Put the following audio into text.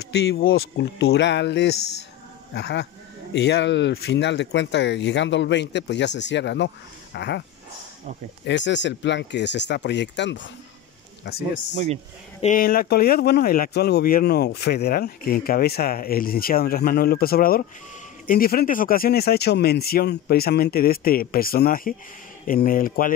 Deportivos, culturales, ajá. Y ya al final de cuentas, llegando al 20, pues ya se cierra, ¿no? Ajá. Okay. Ese es el plan que se está proyectando. Así es. Muy bien. En la actualidad, bueno, el actual gobierno federal, que encabeza el licenciado Andrés Manuel López Obrador, en diferentes ocasiones ha hecho mención precisamente de este personaje, en el cual